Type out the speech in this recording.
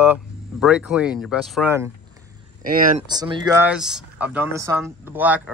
Brakleen, your best friend. And some of you guys, I've done this on the black.